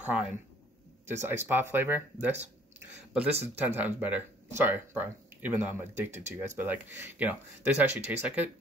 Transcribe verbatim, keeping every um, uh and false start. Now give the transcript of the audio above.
Prime. This ice pop flavor, this. But this is ten times better. Sorry, Prime. Even though I'm addicted to you guys, but like, you know, this actually tastes like it.